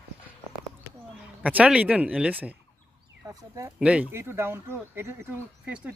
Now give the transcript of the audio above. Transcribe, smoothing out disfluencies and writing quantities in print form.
Kacharlidun, LSA. তাৰপিছতে dei. এইটো ডাউনটো, এইটো ফেচটো।